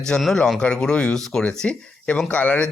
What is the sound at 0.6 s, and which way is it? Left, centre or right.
Speech, centre.